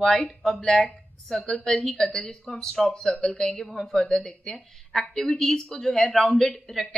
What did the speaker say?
White और black circle पर ही करते हैं, जिसको हम स्टॉप सर्कल कहेंगे, वो हम फर्दर देखते हैं। एक्टिविटीज को जो है राउंडेड।